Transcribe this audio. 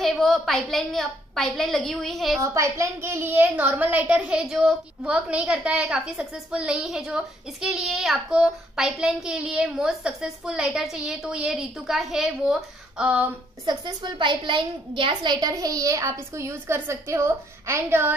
है वो पाइपलाइन लगी हुई है। पाइपलाइन के लिए नॉर्मल लाइटर है जो वर्क नहीं करता है, काफी सक्सेसफुल नहीं है जो। इसके लिए आपको पाइपलाइन के लिए most successful lighter चाहिए तो ये रितु का है वो successful pipeline gas lighter है ये, आप इसको यूज कर सकते हो। एंड।